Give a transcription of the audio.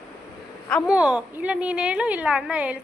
ಅಮ್ಮು, ಇಲ್ಲ ನೀನು ಹೇಳು, ಇಲ್ಲ ಅಣ್ಣ.